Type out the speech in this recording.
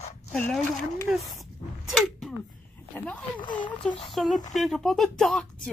Hello, I'm Miss Taper, and I'm here to celebrate about the doctor.